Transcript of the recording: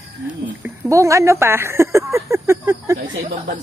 Buong ano pa. Kahit sa ibang bansa.